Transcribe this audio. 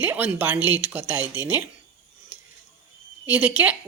ಒಂದು ಬಾಣಲಿ ಇಟ್ಕೋತಾ ಇದ್ದೀನಿ. ಇದಕ್ಕೆ.